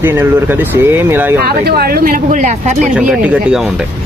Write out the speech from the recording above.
Nellore curry same ఇలాగే ఉంటాయి. కాకపోతే వాళ్ళు మినపగుళ్ళు వేస్తారు, నేను బియ్యం కొంచెం గట్టి గట్టిగా ఉంటాయి.